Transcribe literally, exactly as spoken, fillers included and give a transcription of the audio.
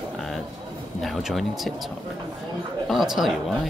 Uh, now joining TikTok. Well, I'll tell you why.